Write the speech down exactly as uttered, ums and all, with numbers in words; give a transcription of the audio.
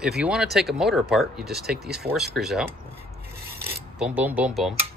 If you want to take a motor apart, you just take these four screws out. Boom, boom, boom, boom.